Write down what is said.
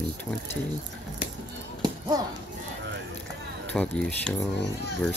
20. 12 Yusho versus.